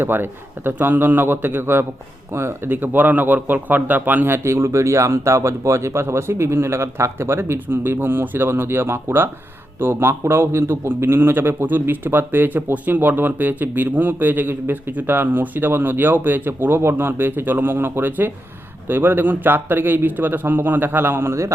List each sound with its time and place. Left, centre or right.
0.0 s a man's voice: right
4.4 s a man's voice: right